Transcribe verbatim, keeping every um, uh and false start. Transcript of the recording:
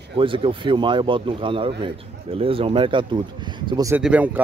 Coisa que eu filmar, eu boto no canal, eu vendo. Beleza? É um merca tudo. Se você tiver um carro